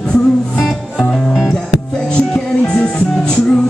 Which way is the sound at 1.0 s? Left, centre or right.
Centre.